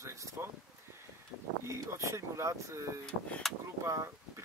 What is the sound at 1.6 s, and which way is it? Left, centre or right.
Speech, right.